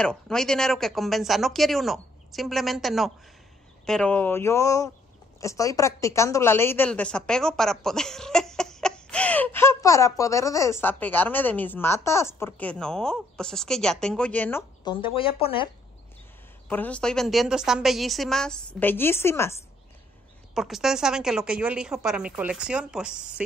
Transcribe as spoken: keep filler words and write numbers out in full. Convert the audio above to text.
No hay dinero que convenza, no quiere uno, simplemente no. Pero yo estoy practicando la ley del desapego para poder, para poder desapegarme de mis matas, porque no, pues es que ya tengo lleno, ¿dónde voy a poner? Por eso estoy vendiendo, están bellísimas, bellísimas. Porque ustedes saben que lo que yo elijo para mi colección, pues sí.